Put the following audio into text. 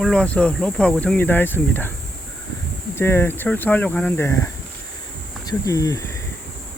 올라와서 로프하고 정리 다 했습니다. 이제 철수하려고 하는데 저기.